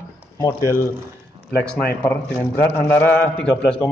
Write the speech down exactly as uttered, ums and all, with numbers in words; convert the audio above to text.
Model Black Sniper dengan berat antara tiga belas.